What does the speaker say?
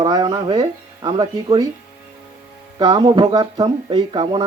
পরায়ণা হয়ে আমরা কি করি? কাম ভোগার্থম, এই কামনা।